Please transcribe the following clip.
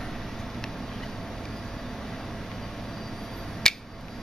(no speech)